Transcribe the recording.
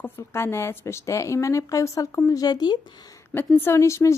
في القناة باش دائما يبقى يوصلكم الجديد. ما تنسونيش من.